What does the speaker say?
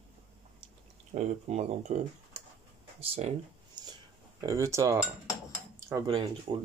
Edhe po marr ampul. Assim. Eu vou estar abrindo o.